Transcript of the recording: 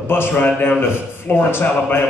A bus ride down to Florence, Alabama.